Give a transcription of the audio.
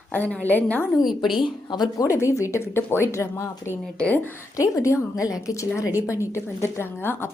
அதனால் நானும் இப்படி அவர் கூடவே வீட்டை விட்டு போயிடுறேம்மா அப்படின்னுட்டு ரேவதி அவங்க லக்கேஜெலாம் ரெடி பண்ணிட்டு வந்துடுறாங்க.